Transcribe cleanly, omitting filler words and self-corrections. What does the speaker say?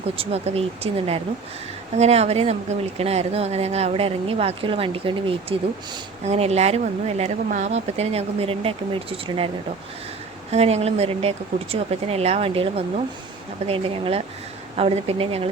കൊച്ചുമൊക്കെ wait ചെയ്യുന്നുണ്ടായിരുന്നു. അങ്ങനെ അവരെ നമുക്ക് വിളിക്കണമായിരുന്നു. അങ്ങനെ ഞങ്ങൾ അവിടെ ഇറങ്ങി ബാക്കിയുള്ള വണ്ടിക്ക് വേണ്ടി വെയിറ്റ് ചെയ്തു. അങ്ങനെ എല്ലാവരും വന്നു. എല്ലാവരും അപ്പോൾ മാമ അപ്പോഴത്തേനും ഞങ്ങൾക്ക് മിറിണ്ടയൊക്കെ മേടിച്ച് വെച്ചിട്ടുണ്ടായിരുന്നു കേട്ടോ. അങ്ങനെ ഞങ്ങൾ മിറിണ്ടയൊക്കെ കുടിച്ചു. അപ്പോഴത്തേനും എല്ലാ വണ്ടികളും വന്നു. അപ്പോൾ വേണ്ട ഞങ്ങൾ അവിടുന്ന് പിന്നെ ഞങ്ങൾ.